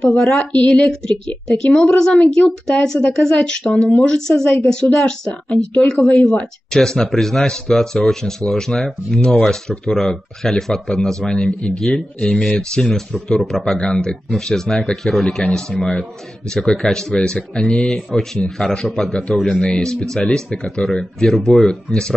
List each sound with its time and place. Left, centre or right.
0.1 s speech: centre